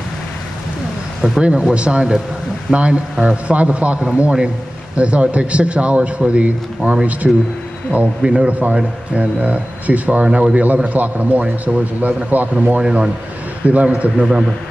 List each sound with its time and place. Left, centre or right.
1.4 s a man's voice: right
12.8 s speech: centre
13.7 s speech: right
14.2 s speech: centre